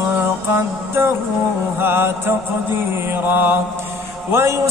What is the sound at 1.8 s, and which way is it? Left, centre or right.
Mantra, right.